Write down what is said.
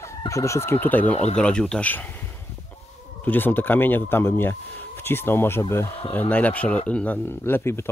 I przede wszystkim tutaj bym odgrodził też. Tu gdzie są te kamienie, to tam bym je wcisnął, może by najlepsze, lepiej by to.